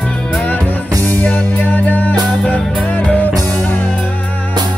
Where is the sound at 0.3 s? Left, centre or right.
Left.